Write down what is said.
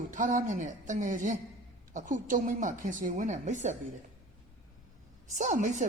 ထားထားမြင့်နဲ့သူငယ်ချင်းအခုကျုပ်မိန်းမခင်ဆွေဝင်းနဲ့မိတ်ဆက်ပေးတယ်။စမိတ်ဆက်။